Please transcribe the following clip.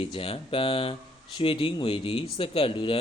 ချမ်းပန်း ရွှေထီးငွေထီး ဆက်ကပ်လှူဒါန်း